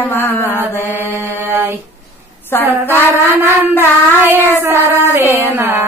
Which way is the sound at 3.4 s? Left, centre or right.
Right.